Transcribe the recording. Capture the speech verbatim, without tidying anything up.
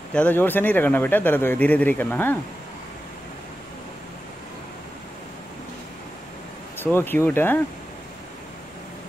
ज़्यादा जोर से नहीं रगड़ना बेटा, दर्द होगा, धीरे धीरे करना। हाँ, सो क्यूट है।